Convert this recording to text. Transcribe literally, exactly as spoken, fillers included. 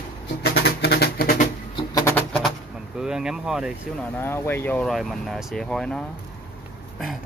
Mình cứ ngắm hoa đi xíu nữa nó quay vô rồi mình sẽ hoi nó.